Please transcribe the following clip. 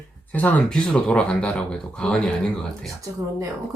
세상은 빛으로 돌아간다라고 해도 과언이 아닌 것 같아요. 진짜 그렇네요.